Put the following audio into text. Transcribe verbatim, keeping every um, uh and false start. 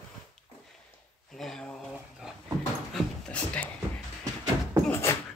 Now I go up the stairs.